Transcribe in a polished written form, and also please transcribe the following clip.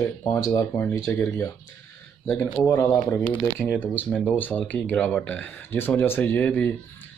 5000 point नीचे गिर गया। लेकिन ओवरऑल आप रिव्यू देखेंगे तो उसमें 2 साल की गिरावट है, जिस वजह से ये भी।